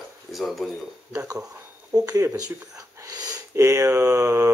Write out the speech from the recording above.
Ils ont un bon niveau. D'accord. Ok, ben super. Et